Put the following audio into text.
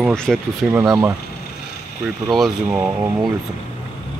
Štetu svima nama koji prolazimo ovom ulicom.